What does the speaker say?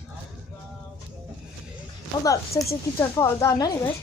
Hold up, since it keeps on falling down anyways.